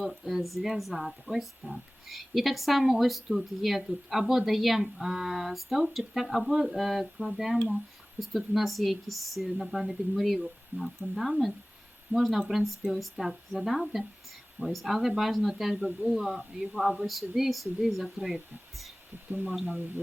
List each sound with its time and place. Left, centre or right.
0.0 s speech: centre
19.3 s speech: right